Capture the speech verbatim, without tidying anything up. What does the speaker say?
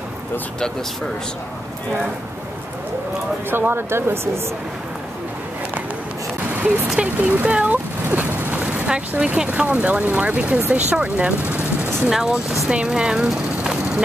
Those are Douglas firs. Yeah. It's a lot of Douglases. He's taking Bill. Actually, we can't call him Bill anymore because they shortened him. So now we'll just name him.